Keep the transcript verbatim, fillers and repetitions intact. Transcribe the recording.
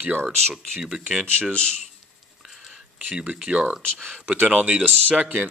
yards. So cubic inches, cubic yards. But then I'll need a second.